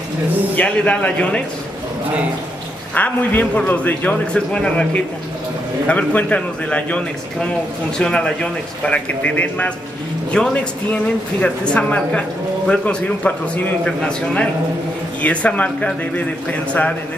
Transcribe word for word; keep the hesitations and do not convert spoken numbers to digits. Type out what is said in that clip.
¿Ya le da la Yonex? Sí. Ah, muy bien por los de Yonex, es buena raqueta. A ver, cuéntanos de la Yonex, cómo funciona la Yonex, para que te den más. Yonex tienen, fíjate, esa marca puede conseguir un patrocinio internacional y esa marca debe de pensar en